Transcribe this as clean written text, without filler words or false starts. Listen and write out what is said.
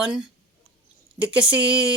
Di kasi.